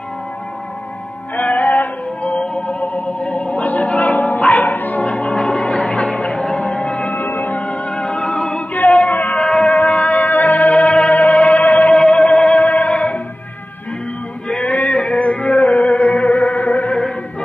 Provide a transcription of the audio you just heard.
At all. Listen to those pipes! Together. Together.